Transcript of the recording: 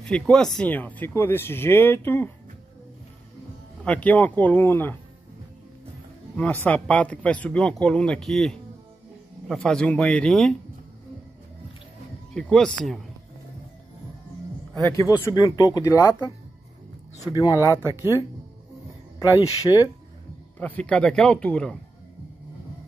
Ficou assim, ó. Ficou desse jeito. Aqui é uma coluna, uma sapata que vai subir uma coluna aqui para fazer um banheirinho. Ficou assim, ó. Aí aqui vou subir um toco de lata. Subir uma lata aqui para encher, para ficar daquela altura, ó.